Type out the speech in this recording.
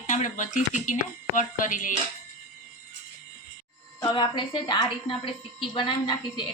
આપણે બધી સિક્કીને કટ કરી લઈએ. તો હવે આપણે છે આ રીતના આપણે સિક્કી બનાવી નાખી છે.